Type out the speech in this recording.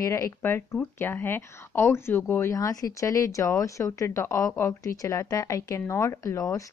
मेरा एक पर टूट गया है। Out you go, यहाँ से चले जाओ। Shouted the oak, oak tree चिल्लाता है। I can not allow.